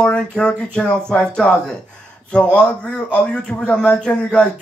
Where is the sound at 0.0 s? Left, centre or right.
Centre.